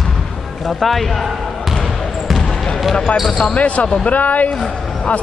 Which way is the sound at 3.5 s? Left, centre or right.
Left.